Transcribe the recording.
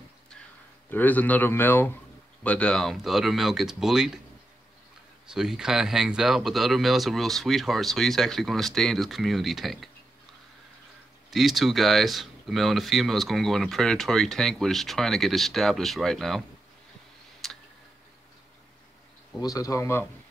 There is another male, but the other male gets bullied, so he kind of hangs out, but the other male is a real sweetheart, so he's actually going to stay in this community tank. These two guys, the male and the female, is going to go in a predatory tank, which is trying to get established right now. What was I talking about?